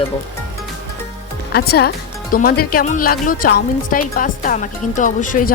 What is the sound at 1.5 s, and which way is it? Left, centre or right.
Speech, left.